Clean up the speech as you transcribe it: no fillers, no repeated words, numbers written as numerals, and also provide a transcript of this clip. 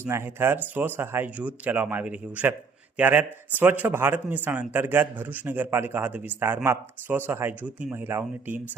યોજના હેઠળ સ્વસહાય જૂથ ચલાવવામાં આવી રહ્યું છે, ત્યારે સ્વચ્છ ભારત મિશન અંતર્ગત ભરૂચ નગરપાલિકા હદ વિસ્તારમાં સ્વસહાય જૂથની મહિલાઓની ટીમ.